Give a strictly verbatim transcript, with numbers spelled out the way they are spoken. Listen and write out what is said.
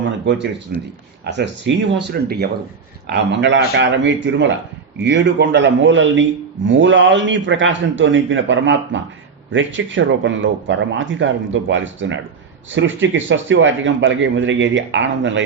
మనకు గోచరిస్తుంది. అసలు శ్రీనివాసుడు అంటే ఎవరు? ఆ మంగళాకారమే తిరుమల. ఏడు కొండల మూలల్ని మూలాల్ని ప్రకాశంతో నింపిన పరమాత్మ ప్రత్యక్ష రూపంలో పరమాధికారంతో పాలిస్తున్నాడు. సృష్టికి స్వస్తివాచకం పలికే మొదలయ్యేది ఆనందం.